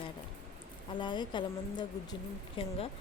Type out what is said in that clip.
అలాగే కలబంద గుజ్జును ముఖ్యంగా.